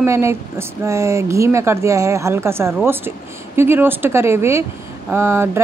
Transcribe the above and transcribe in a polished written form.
मैंने घी में कर दिया है हल्का सा रोस्ट, क्योंकि रोस्ट करे हुए।